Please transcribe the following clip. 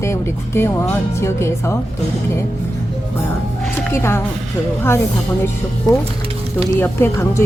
우리 국회의원 지역에서 또 이렇게 축기랑 그 화를 다 보내주셨고, 또 우리 옆에 광주.